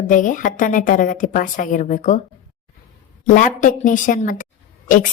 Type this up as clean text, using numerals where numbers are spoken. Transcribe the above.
ಹುದ್ದೆಗೆ 10ನೇ ತರಗತಿ ಪಾಸ್ ಆಗಿರಬೇಕು. ಲ್ಯಾಬ್ ಟೆಕ್ನಿಷಿಯನ್ ಮತ್ತು.